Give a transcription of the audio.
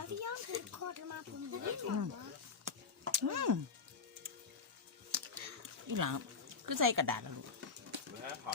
อีหลังคือใส่กระดาษแล้วลูก